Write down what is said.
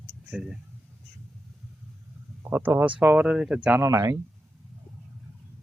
এই যে কত হর্স পাওয়ারের এটা জানা নাই।